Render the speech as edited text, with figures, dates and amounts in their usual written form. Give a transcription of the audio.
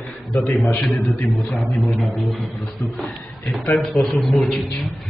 Do tej maszyny, do tej młociarni można było po prostu w ten sposób młócić.